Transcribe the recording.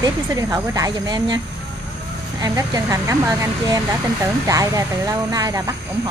Tiếp với số điện thoại của trại giùm em nha. Em rất chân thành cảm ơn anh chị em đã tin tưởng trại từ lâu nay đã bắt ủng hộ.